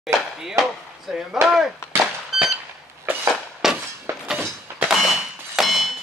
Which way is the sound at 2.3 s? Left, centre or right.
Centre.